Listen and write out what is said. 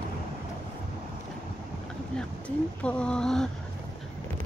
Black Temple.